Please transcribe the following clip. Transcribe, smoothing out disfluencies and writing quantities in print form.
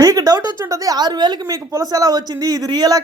మీకు డౌట్ వచ్చి ఉంటది, 6,000కి మీకు పులస ఎలా వచ్చింది, ఇది రియలా?